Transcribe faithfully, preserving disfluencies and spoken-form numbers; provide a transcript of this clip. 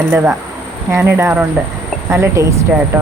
നല്ലതാണ്, ഞാനിടാറുണ്ട്, നല്ല ടേസ്റ്റാണ് കേട്ടോ.